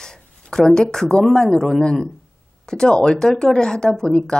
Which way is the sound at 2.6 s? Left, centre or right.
Centre.